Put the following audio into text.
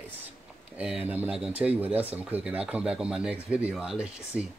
And I'm not going to tell you what else I'm cooking. I'll come back on my next video. I'll let you see.